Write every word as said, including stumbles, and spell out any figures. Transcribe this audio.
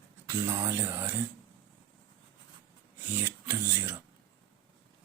நாலு ஆறு எட்டு ஜீரோ.